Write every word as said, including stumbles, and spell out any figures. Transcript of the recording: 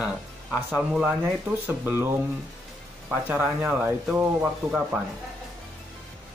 Asal mulanya itu sebelum pacarannya lah, itu waktu kapan?